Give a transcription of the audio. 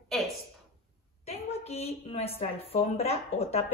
esto. Tengo aquí nuestra alfombra o tapete.